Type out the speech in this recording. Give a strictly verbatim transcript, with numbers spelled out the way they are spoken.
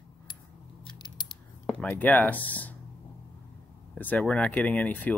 My guess is that we're not getting any fuel.